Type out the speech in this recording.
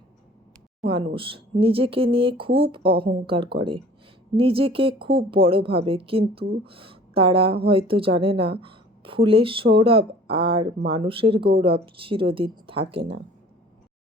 মানুষ নিজেকে নিয়ে খুব অহংকার করে, নিজেকে খুব বড় ভাবে, কিন্তু তারা হয়তো জানে না ফুলের সৌরভ আর মানুষের গৌরব চিরদিন থাকে না।